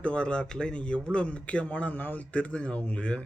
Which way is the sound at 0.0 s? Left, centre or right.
Left.